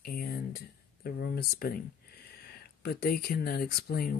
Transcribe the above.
and the room is spinning. But they cannot explain.